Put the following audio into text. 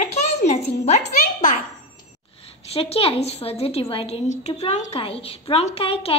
Trachea is nothing but windpipe. Trachea is further divided into bronchi. Bronchi.